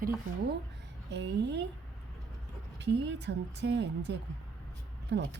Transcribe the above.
그리고 A, B 전체 n제곱은 어떻게